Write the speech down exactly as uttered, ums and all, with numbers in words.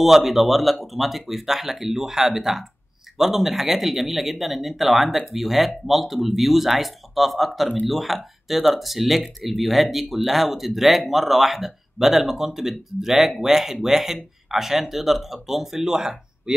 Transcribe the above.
بيدور لك اوتوماتيك ويفتح لك اللوحة بتاعته. برضو من الحاجات الجميلة جدا ان انت لو عندك view هات multiple views عايز تحطها في أكتر من لوحة، تقدر ت select ال view هات دي كلها وت drag مرة واحدة، بدل ما كنت بت drag واحد واحد عشان تقدر تحطهم في اللوحة.